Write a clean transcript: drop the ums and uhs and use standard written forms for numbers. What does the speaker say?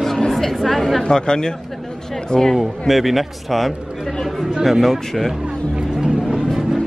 Sit inside and Oh, can you? Oh, maybe next time. Yeah, milkshake.